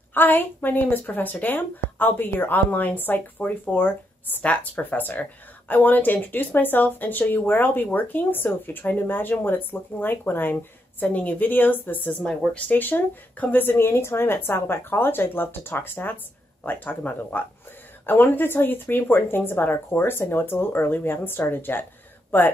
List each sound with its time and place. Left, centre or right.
0.1 s speech: left